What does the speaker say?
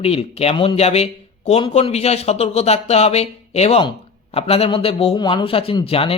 April কেমন যাবে, কোন কোন বিষয়ে সতর্ক থাকতে হবে এবং আপনাদের মধ্যে বহু মানুষ আছেন জানেন।